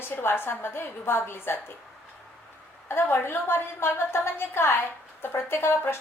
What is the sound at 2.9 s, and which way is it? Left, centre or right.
A woman's voice, left.